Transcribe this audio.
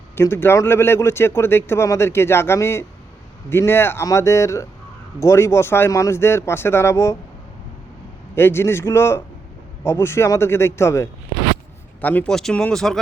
কিন্তু গ্রাউন্ড লেভেলে এগুলো চেক করে দেখতে হবে আমাদেরকে যে আগামী দিনে আমাদের গরিব অসহায় মানুষদের পাশে দাঁড়াবো, এই জিনিসগুলো অবশ্যই আমাদেরকে দেখতে হবে। তা আমি পশ্চিমবঙ্গ সরকার।